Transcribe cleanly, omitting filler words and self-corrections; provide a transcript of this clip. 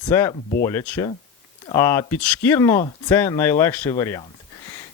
Це боляче, а підшкірно це найлегший варіант.